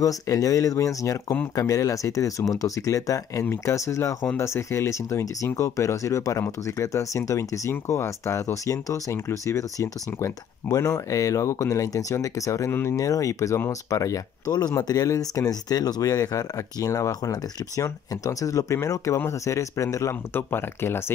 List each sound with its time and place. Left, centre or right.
0.0 s speech: left
20.3 s speech: left